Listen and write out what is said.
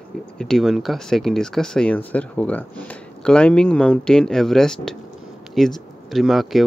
81 का सेकंड इसका सही आंसर होगा। Climbing mountain Everest is remarkable.